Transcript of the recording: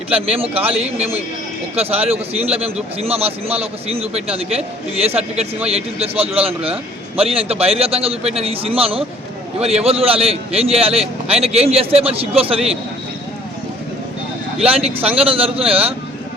ఇట్లా మేము ఖాళీ మేము ఒక్కసారి ఒక సీన్లో మేము మా సినిమాలో ఒక సీన్ చూపెట్టినందుకే ఇది ఏ సర్టిఫికేట్ సినిమా 18+ వాళ్ళు చూడాలంటారు కదా. మరి ఈయన ఇంత బహిర్గతంగా చూపెట్టిన ఈ సినిమాను మరి ఎవరు చూడాలి, ఏం చేయాలి, ఆయనకి ఏం చేస్తే మరి సిగ్గు వస్తుంది? ఇలాంటి సంఘటనలు జరుగుతున్నాయి కదా.